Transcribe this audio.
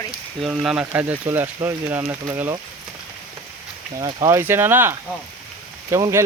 এই জন্য নানা খাইতে চলে আসলো, এই যে রান্না চলে গেল। নানা খাওয়া হয়েছে? নানা কেমন খেলে?